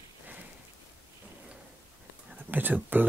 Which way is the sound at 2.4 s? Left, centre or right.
Right.